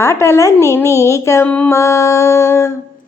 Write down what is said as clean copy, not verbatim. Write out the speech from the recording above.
పాటలన్నీ నీకమ్మా.